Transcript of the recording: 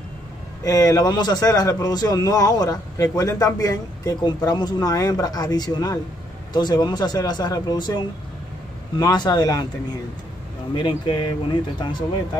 La vamos a hacer la reproducción, no ahora. Recuerden también que compramos una hembra adicional. Entonces vamos a hacer esa reproducción más adelante, mi gente. Pero miren qué bonito están esos betas.